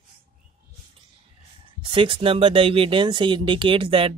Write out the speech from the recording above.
Sixth number, the evidence indicates that